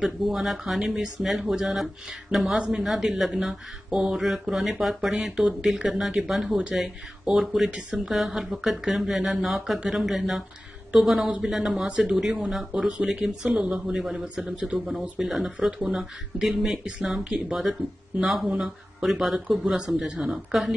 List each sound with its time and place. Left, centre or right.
0.0 s speech: centre
2.5 s speech: centre
2.9 s a woman's voice: centre; by 13.0 s right
13.0 s speech: centre
19.0 s speech: centre